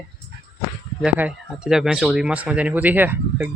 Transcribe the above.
દેખાય. અત્યારે ભેંસો બધી મસ્ત મજાની હોતી છે.